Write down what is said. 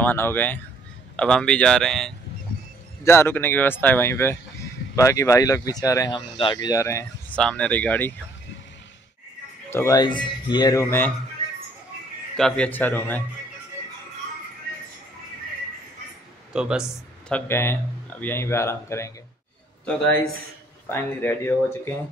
रवाना हो गए हैं। अब हम भी जा रहे हैं, जहाँ रुकने की व्यवस्था है वहीं पे। बाकी भाई लोग पीछे आ रहे हैं, हम आगे जा रहे हैं। सामने रही गाड़ी। तो गाइस ये रूम है, काफ़ी अच्छा रूम है। तो बस थक गए हैं, अब यहीं पे आराम करेंगे। तो guys finally ready हो चुके हैं।